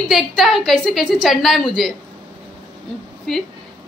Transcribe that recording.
देखता है कैसे कैसे चढ़ना है मुझे। फिर।